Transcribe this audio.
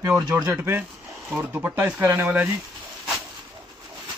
Pure georgette पे, और दुपट्टा इसका रहने वाला है जी।